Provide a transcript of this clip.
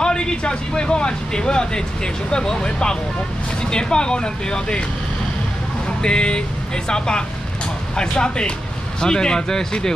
好，你去超市买看觅，一块买偌济？一块上过无卖150块，一块150，两块偌济？两块会300，还三块，四块。四块。